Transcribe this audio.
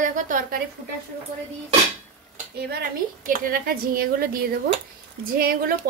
দেখো তরকারি ফুটা শুরু করে দিয়েছি। এবার আমি কেটে রাখা ঝিঙেগুলো দিয়ে দেবো। ঝিঙেগুলো।